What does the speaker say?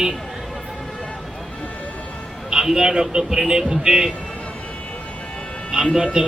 आमदार डॉक्टर परिणय फुके, आमदार.